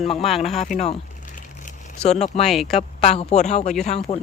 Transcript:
มากๆนะคะ พี่น้อง สวนดอกไม้กับป่าข้าวโพดเฮาก็อยู่ทางพุ่น